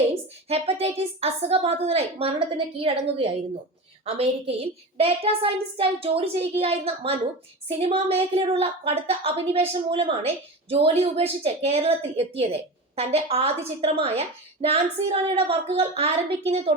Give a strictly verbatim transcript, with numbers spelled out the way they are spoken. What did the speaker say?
James hepatitis അസുഖബാധിതനായി മരണത്തിന് കീഴടങ്ങുകയായിരുന്നു. അമേരിക്കയിൽ data സയന്റിസ്റ്റായി ജോലി ചെയ്യുകയായിരുന്ന മനു സിനിമാ മേഖലയോടുള്ള കടുത്ത അഭിനിവേശം മൂലമാണ് ജോലി ഉപേക്ഷിച്ച് കേരളത്തിൽ എത്തിയത്. തന്റെ ആദ്യ ചിത്രമായ നാൻസി റാണിയുടെ വർക്കുകൾ ആരംഭിക്കുന്നതിന്.